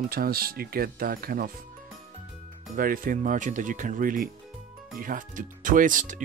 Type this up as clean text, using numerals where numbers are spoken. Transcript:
Sometimes you get that kind of very thin margin that you can really, you have to twist.